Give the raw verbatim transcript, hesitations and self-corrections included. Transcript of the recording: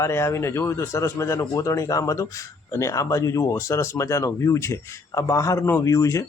આવીને જોયું તો સરસ મજાનું કોતરણી કામ હતું. અને આ બાજુ જુઓ, સરસ મજાનો વ્યૂ છે. આ બહારનો વ્યૂ છે.